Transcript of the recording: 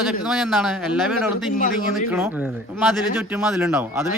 Project എന്ന് പറഞ്ഞാൽ എന്താണ്? എല്ലാ വീടുകളും തിങ്ങി തിങ്ങി നിൽക്കണു, മതില് ചുറ്റും മതിലുണ്ടാവും. അത്.